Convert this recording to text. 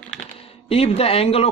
If the angle of